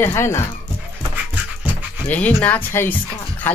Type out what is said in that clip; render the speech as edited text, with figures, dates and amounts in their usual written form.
है ना, यही नाच है इसका। खाली।